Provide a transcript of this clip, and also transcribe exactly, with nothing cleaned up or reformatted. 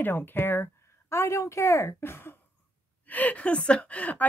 I don't care. I don't care. So I